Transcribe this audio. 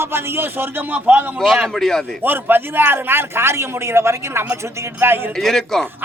பதியோ சொர்க்கமோ போக முடியாது. ஒரு 16 நாள் காரியம் முடிகிற வரைக்கும் நம்ம சுத்திக்கிட்டு தான் இருக்கும்.